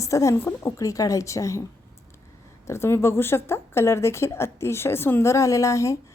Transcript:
मस्त दणकून उकळी काढायची आहे. तर तुम्ही बघू शकता, कलर देखील अतिशय सुंदर आलेला आहे.